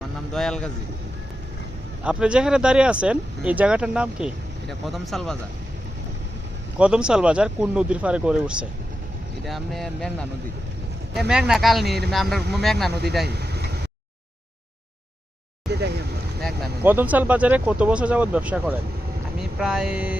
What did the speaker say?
আমার নাম দয়াল গাজী। আপনি যেখানে দাঁড়িয়ে আছেন এই জায়গাটার নাম কি? এটা কদমসাল বাজার। কদমসাল বাজার কোন নদীর পাড়ে গড়ে উঠছে? এটা আপনার মেঘনা নদী। মেঘনা কালনি, আমরা মেঘনা নদীটাই মেঘনা নদী। কদমসাল বাজারে কত বছর যাবত ব্যবসা করেন? আমি প্রায়